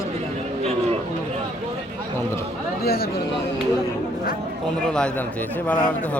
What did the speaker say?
15। 15 লাখ দাম চেয়েছে, বাড়াবাড়ি তো হবে।